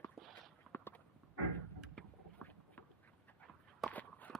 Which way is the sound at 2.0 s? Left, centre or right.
Centre.